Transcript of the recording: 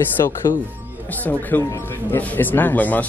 It's so cool. It's so cool. It's nice. Like my.